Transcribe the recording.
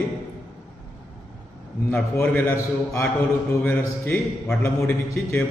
4 wheelers, ఆటోలు, 2 వీలర్స్కి వడ్లమూడి నుంచి